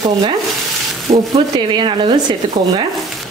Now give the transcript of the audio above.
உப்பு தேவையான அளவு சேர்த்துக்கோங்க.